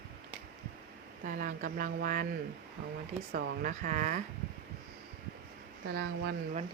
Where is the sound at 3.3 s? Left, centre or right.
Right.